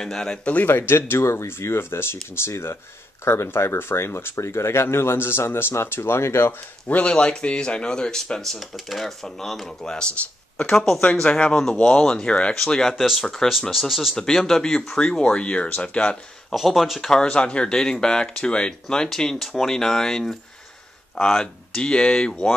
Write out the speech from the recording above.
That I believe I did do a review of this. You can see the carbon fiber frame looks pretty good. I got new lenses on this not too long ago. Really like these. I know they're expensive, but they are phenomenal glasses. A couple things I have on the wall in here. I actually got this for Christmas. This is the BMW pre-war years. I've got a whole bunch of cars on here dating back to a 1929 DA1.